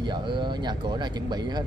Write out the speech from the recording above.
Vợ nhà cửa ra chuẩn bị hết.